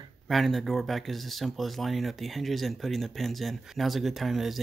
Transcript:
Mounting the door back is as simple as lining up the hinges and putting the pins in. Now's a good time as